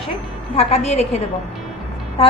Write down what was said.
ঢাকা দিয়ে রেখে দেবো।